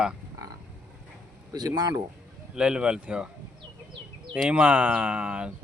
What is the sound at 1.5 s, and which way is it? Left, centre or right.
Speech, right.